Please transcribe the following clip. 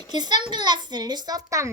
그 선글라스를 썼답니다.